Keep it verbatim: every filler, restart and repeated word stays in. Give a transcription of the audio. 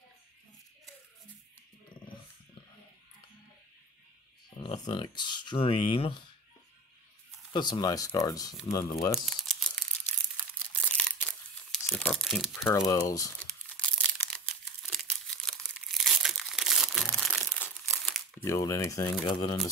So nothing extreme, but some nice cards nonetheless. Let's see if our pink parallels yield anything other than the